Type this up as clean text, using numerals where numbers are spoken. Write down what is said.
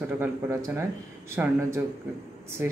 ছোট গল্প রচনার স্বর্ণযুগ।